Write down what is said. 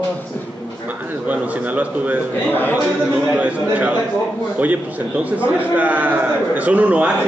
Madres, bueno, Sinaloa estuve, no lo he escuchado. Oye, pues entonces sí está. Son un oasis.